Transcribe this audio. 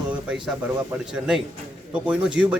હવે પૈસા ભરવા પડશે નહીં, તો કોઈનો જીવ.